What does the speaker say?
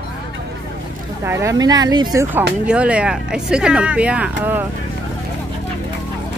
ตายแล้วไม่น่ารีบซื้อของเยอะเลยอ่ะไอ้ซื้อขนมเปี๊ยะเออ